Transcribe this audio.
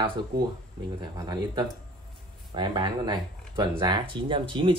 Sơ cua mình có thể hoàn toàn yên tâm. Và em bán con này chuẩn giá 999.